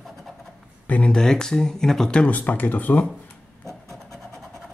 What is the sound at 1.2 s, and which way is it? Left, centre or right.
Speech, centre.